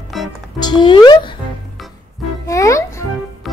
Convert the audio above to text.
2, and